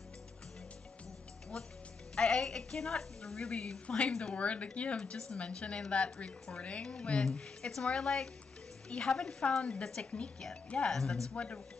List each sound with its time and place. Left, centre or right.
1.5 s a woman's voice: centre
10.9 s a woman's voice: centre
11.3 s a woman's voice: left